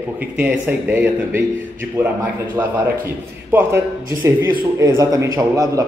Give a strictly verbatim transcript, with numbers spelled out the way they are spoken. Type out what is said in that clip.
Por que que tem essa ideia também de pôr a máquina de lavar aqui? Porta de serviço é exatamente ao lado da